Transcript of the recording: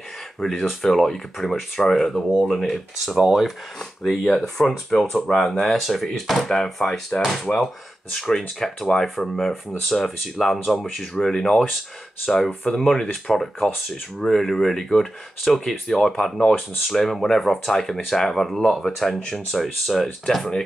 Really does feel like you could pretty much throw it at the wall and it'd survive. The front's built up round there, so if it is put down face down as well, the screen's kept away from the surface it lands on, which is really nice. So for the money this product costs, it's really, really good. Still keeps the iPad nice and slim, and whenever I've taken this out, I've had a lot of attention, so it's definitely a